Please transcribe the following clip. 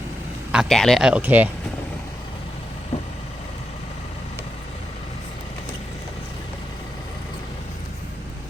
อ่ะแกะเลยเออโอเค